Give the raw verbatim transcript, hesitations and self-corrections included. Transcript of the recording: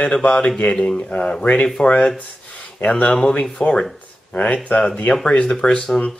About it, getting uh, ready for it, and uh, moving forward, right? Uh, the Emperor is the person.